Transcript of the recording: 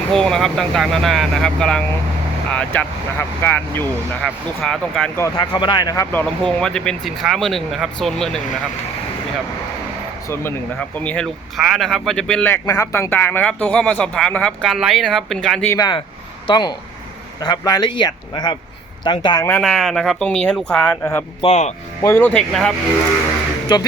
ำโพงนะครับต่างๆ นานานะครับกำลัง จัดนะครับการอยู่นะครับ ลูกค้าต้องการก็ทักเข้ามาได้นะครับดอกลำโพงว่าจะเป็นสินค้ามือหนึ่งนะครับโซนมือหนึ่งนะครับนี่ครับ โซนมือหนึ่งนะครับ ก็มีให้ลูกค้านะครับ ว่าจะเป็น rack นะครับต่างๆนะครับโทรเข้ามาสอบถามนะครับ การไลฟ์นะครับเป็นการที่ว่าต้อง นะครับรายละเอียดนะครับต่างๆ นานานะครับ ต้องมีให้ลูกค้านะครับ ก็โปรวิโรเทคนะครับ จบที่